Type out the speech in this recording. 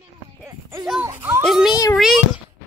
It's me, Reed.